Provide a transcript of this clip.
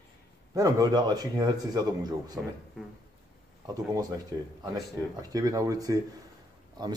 Nejenom Hilda, ale všichni herci si za to můžou sami. A tu pomoc nechtějí. A nechtějí. A chtějí být na ulici. A my